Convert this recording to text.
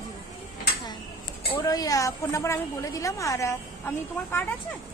হ্যাঁ, ওর ওই phone number আমি বলে দিলাম। আর আমি তোমার কার্ড আছে?